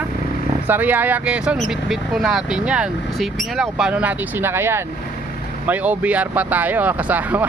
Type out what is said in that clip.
Sariaya, Quezon, bit-bit po natin yan. Isipin nyo lang kung paano natin sinakayan. May OBR pa tayo kasama.